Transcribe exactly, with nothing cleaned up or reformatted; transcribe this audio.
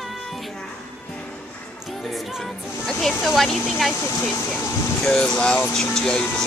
Yeah. I think I can fit in there. Okay, so why do you think I should choose you? Because I'll treat you how you deserve.